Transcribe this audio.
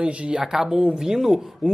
Acabam ouvindo um